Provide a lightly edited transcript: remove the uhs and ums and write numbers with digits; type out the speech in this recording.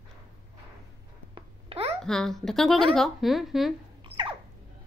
हाँ, ढक्कन खोल के दिखाओ।